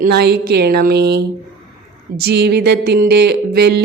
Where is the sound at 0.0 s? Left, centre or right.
Right.